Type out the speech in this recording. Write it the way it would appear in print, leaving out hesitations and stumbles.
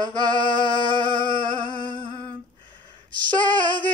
Chéri.